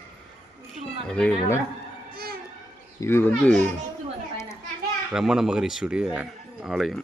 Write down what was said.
அதே போல் இது வந்து ரமண மகரிஷியுடைய ஆலயம்.